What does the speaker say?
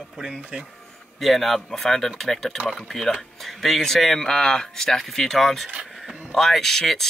Put in the thing. Yeah, no, my phone doesn't connect up to my computer. But you can see him stack a few times. I ate shit.